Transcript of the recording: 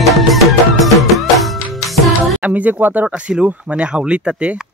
আমি যে কোৱাৰ্টাৰত আছিলোঁ, মানে হাউলিত, তাতে।